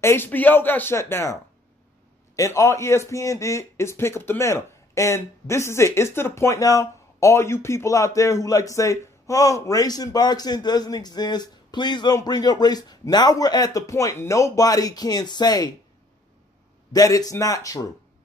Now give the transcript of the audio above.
HBO got shut down. And all ESPN did is pick up the mantle. And this is it. It's to the point now, all you people out there who like to say, oh, race in boxing doesn't exist. Please don't bring up race. Now we're at the point nobody can say that it's not true.